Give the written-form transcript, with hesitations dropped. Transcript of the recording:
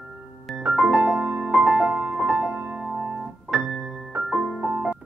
(no speech)